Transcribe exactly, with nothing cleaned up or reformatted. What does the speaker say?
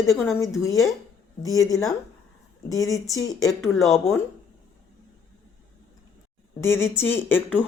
দেখুন আমি ধুয়ে দিয়ে দিলাম। দিয়ে দিচ্ছি একটু লবণ, দিয়ে দিচ্ছি একটু।